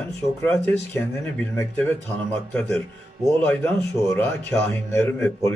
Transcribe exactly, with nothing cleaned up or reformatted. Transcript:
Sokrates kendini bilmekte ve tanımaktadır. Bu olaydan sonra kahinlerin ve